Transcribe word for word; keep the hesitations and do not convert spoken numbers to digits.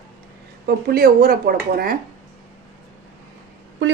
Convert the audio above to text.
இப்போ புளியை ஊற போட போகிறேன். புளி.